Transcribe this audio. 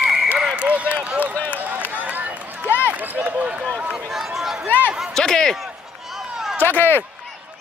No, ball's out, ball's out. Yes. Watch where the ball's going, Tommy. Jackie! Jackie!